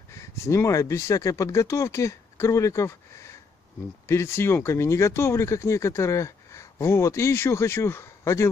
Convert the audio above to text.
Снимаю без всякой подготовки кроликов. Перед съемками не готовлю, как некоторые. Вот. И еще хочу один.